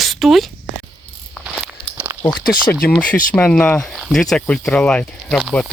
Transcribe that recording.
Стой. Ух ти що, Діма Фішмен на. Дивіться, як ультралайт працює.